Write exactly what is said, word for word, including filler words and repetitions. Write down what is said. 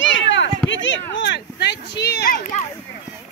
Иди, Оль, зачем?